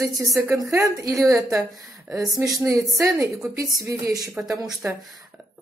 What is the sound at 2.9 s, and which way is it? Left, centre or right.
A woman's voice, right.